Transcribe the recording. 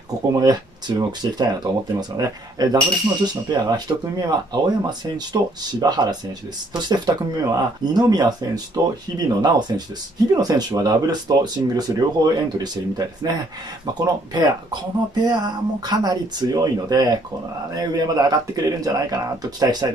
ここもね、注目していきたいなと思っていますので、ダブルスの女子のペアは1組目は青山選手と柴原選手です。そして2組目は二宮選手と日比野菜緒選手です。日比野選手はダブルスとシングルス両方エントリーしているみたいですね。このペアもかなり強いので、このね、上まで上がってくれるんじゃないかなと期待したい。